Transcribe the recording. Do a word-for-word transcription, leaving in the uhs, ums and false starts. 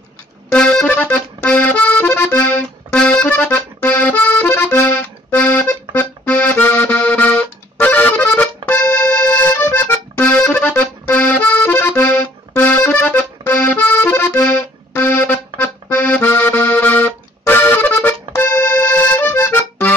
(no speech)